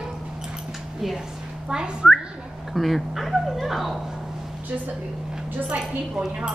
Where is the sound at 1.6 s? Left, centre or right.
Centre.